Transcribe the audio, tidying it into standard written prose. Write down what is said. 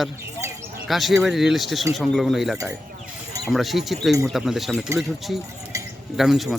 Kashiabari rail station সংলগ্ন এলাকায়। আমরা সেই চিত্র এই মুহূর্তে আপনাদের সামনে তুলে ধরছি গ্রামীণ সমাজ।